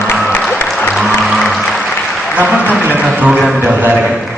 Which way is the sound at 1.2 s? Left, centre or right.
Centre.